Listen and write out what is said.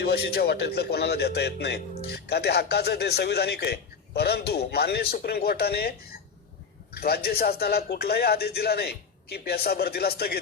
आदिवासीच्या वाट्यातलं कोणाला देता येत नाही, का ते हक्काचं, ते संविधानिक आहे. परंतु माननीय सुप्रीम कोर्टाने राज्य शासनाला कुठलाही आदेश दिला नाही की पेसा भरतीला स्थगित.